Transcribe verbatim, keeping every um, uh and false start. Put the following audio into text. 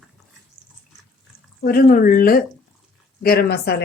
ഒരു നുള്ള് ഗരം മസാല.